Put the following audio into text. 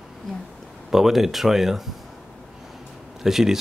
Yeah. But why don't you try? Actually, this